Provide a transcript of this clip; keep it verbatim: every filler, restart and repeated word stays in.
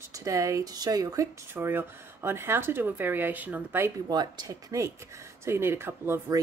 Today to show you a quick tutorial on how to do a variation on the baby wipe technique. So you need a couple of